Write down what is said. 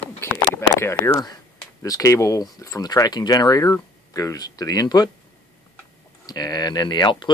Okay, get back out here. This cable from the tracking generator goes to the input, and then the output.